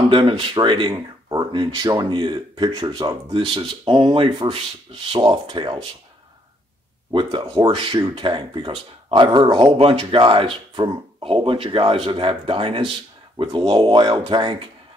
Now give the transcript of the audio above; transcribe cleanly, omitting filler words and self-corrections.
I'm demonstrating or showing you pictures of. This is only for Softails with the horseshoe tank, because I've heard a whole bunch of guys from a whole bunch of guys that have Dynas with the low oil tank.